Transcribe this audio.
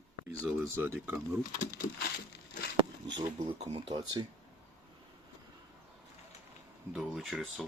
Різали ззаді камеру, зробили комутації, довели через.